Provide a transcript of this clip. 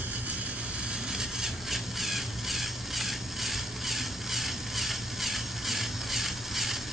(no speech)